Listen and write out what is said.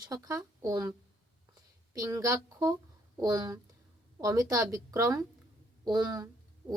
সখা, ওম পিঙ্গাক্ষ, ওম অমিতা বিক্রম, ওম।